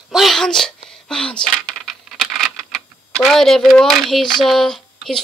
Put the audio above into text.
My hands! My hands! Right, everyone, he's